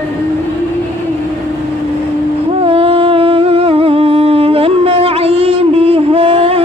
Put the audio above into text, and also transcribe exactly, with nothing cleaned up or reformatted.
ونعي بها.